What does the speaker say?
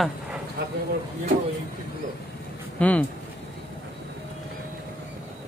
হুম।